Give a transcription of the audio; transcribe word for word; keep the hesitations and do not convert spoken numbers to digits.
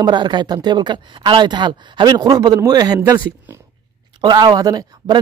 Mara arkaya timetableka. Calaa taxaal, habeen qurux badan muu ahayn Chelsea oo caawa haddana.